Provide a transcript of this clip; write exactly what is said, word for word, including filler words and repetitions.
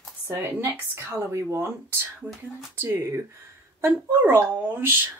So next colour we want, we're gonna do an orange.